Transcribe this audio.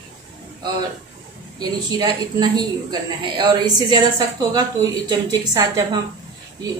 और यानी शीरा इतना ही करना है। और इससे ज़्यादा सख्त होगा तो चमचे के साथ जब हम